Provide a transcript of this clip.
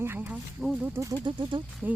Haiv haiv,